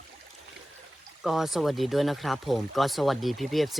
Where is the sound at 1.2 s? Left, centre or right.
Centre.